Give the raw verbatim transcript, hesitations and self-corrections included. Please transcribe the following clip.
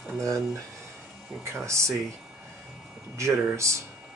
And then you can kind of see jitters.